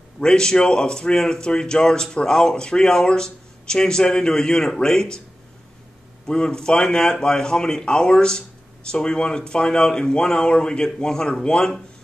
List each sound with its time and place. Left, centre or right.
0.2 s speech: centre
6.2 s speech: centre